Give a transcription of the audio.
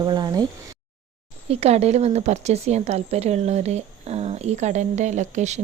ആണ്. ഈ കടയിൽ വന്ന് പർച്ചേസ് ചെയ്യാൻ താല്പര്യമുള്ളവർ ഈ കടേന്റെ ലൊക്കേഷൻ.